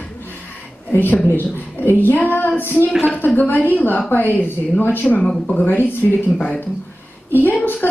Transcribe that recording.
Еще ближе. Я с ним как-то говорила о поэзии. Ну, о чем я могу поговорить с великим поэтом? И я ему сказала,